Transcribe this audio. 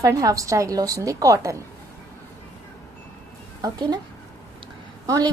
And half స్టైల్లో వస్తుంది, cotton. ఓకేనా? ఓన్లీ.